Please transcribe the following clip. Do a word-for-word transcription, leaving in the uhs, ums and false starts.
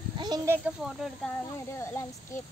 അതിന്റെയൊക്കെ ഫോട്ടോ എടുക്കാവുന്ന ഒരു ലാൻഡ്സ്കേപ്പ്.